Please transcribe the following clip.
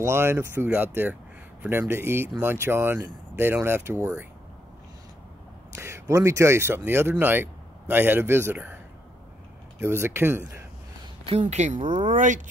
Line of food out there for them to eat and munch on, and they don't have to worry. But let me tell you something. The other night, I had a visitor. It was a coon. Coon came right